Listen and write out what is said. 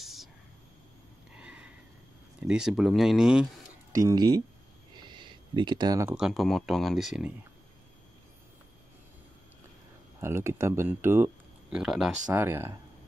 Jadi sebelumnya ini tinggi, jadi kita lakukan pemotongan di sini. Lalu kita bentuk gerak dasar ya.